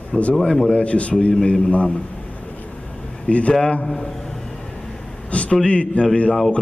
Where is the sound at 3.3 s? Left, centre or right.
Left.